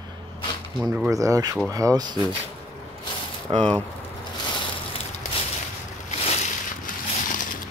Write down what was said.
Wonder where the actual house is. Oh.